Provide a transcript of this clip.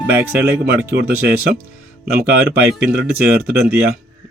back സൈഡിലേക്ക് മടക്കി കൊടുത്ത ശേഷം നമുക്ക് ആ ഒരു പൈപ്പിംഗ് ത്രെഡ് ചേർത്തിട്ട് എന്ത് ചെയ്യാം,